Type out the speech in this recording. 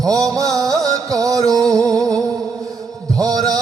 ক্ষমা করো ধরা।